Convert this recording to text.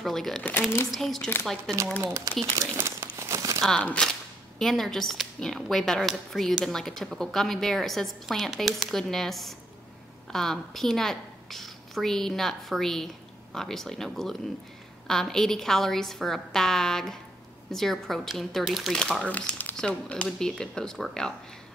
Really good. But I mean, these taste just like the normal peach rings. And they're just, you know, way better for you than like a typical gummy bear. It says plant-based goodness, peanut free, nut free, obviously no gluten, 80 calories for a bag, 0 protein, 33 carbs. So it would be a good post-workout.